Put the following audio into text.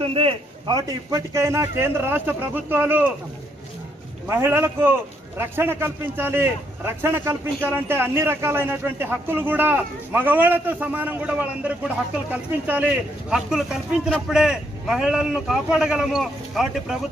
కాబట్టి ఇప్పటికైనా కేంద్ర రాష్ట్ర ప్రభుత్వాలు మహిళలకు రక్షణ కల్పించాలి. రక్షణ కల్పించాలంటే అన్ని రకాలైనటువంటి హక్కులు కూడా మగవాళ్లతో సమానం కూడా వాళ్ళందరికీ కూడా హక్కులు కల్పించాలి. హక్కులు కల్పించినప్పుడే మహిళలను కాపాడగలము. కాబట్టి ప్రభుత్వం.